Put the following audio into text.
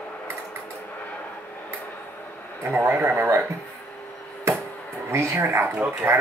Am I right or am I right? We here at Apple pride